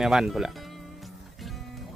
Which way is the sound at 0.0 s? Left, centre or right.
Centre.